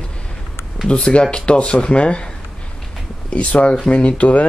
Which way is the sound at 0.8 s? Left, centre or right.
Left.